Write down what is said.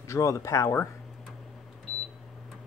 Draw the power.